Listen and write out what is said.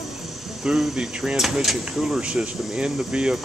Through the transmission cooler system in the vehicle.